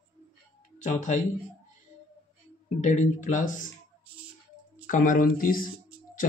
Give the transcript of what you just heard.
चौथाई, 1.5 inch plus, कमर 29।